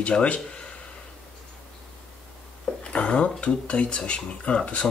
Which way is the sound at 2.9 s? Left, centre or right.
Left.